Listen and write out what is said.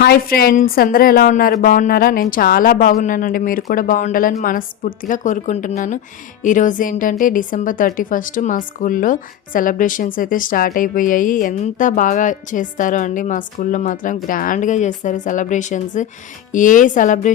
Hi friends, అందరూ ఎలా ఉన్నారు? బాగున్నారా? నేను చాలా బాగున్నానండి. మీరు కూడా బాగుండాలని మనస్ఫూర్తిగా కోరుకుంటున్నాను. ఈరోజు ఏంటంటే December 31 మా స్కూల్లో సెలబ్రేషన్స్ అయితే స్టార్ట్ అయిపోయాయి. ఎంత బాగా చేస్తారో అండి మా స్కూల్లో మాత్రం గ్రాండ్గా చేస్తారు సెలబ్రేషన్స్. ఏ సెలబ్రేషన్.